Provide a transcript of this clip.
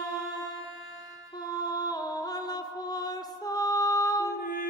Fa, la, for, sol.